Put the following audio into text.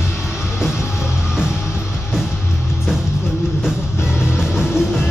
(no speech)